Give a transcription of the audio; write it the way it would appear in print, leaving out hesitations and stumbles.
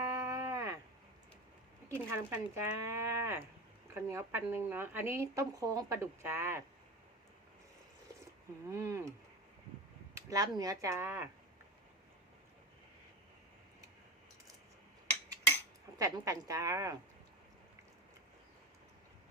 กินข้าวนำกันจ้า ข้าวเหนียวปั้นหนึ่งเนาะ อันนี้ต้มโคล้งปลาดุกจ้า ลาบเนื้อจ้า แซ่บนำกันจ้า